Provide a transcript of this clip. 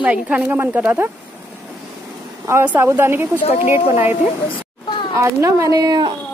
Maggi खाने का मन कर रहा था और साबूदाने के कुछ कटलेट बनाए थे। आज ना मैंने।